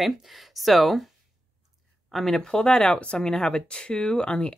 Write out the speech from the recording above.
Okay, so I'm going to pull that out. So I'm going to have a 2 on the